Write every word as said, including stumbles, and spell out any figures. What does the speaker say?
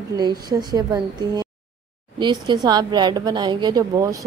Delicious ये बनती हैं। इसके साथ ब्रेड बनाएंगे जो बहुत।